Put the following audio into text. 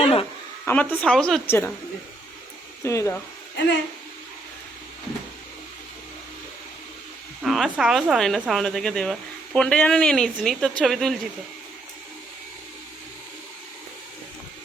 না, আমার তো সাহস হচ্ছে না, তুমি দাও। এনে। আমার সাহস হয় না সামনে থেকে দেওয়া। ফোনটা যেন নিয়ে নিস নি, তোর ছবি তুলছি তো।